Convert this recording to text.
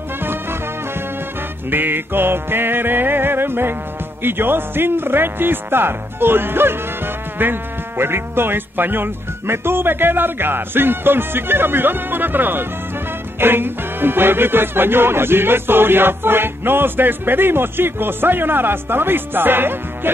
Dijo quererme y yo sin rechistar. ¡Ay, ay! Del pueblito español me tuve que largar. Sin tan siquiera mirar para atrás. En un pueblito español, allí la historia fue. Nos despedimos, chicos. Sayonara, hasta la vista. Sé que